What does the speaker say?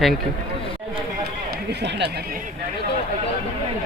Thank you.